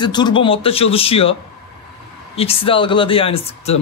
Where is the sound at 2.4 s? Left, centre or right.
Centre.